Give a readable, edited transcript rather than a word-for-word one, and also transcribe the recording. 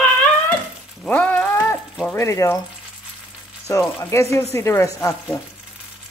What? But really though. So I guess you'll see the rest after.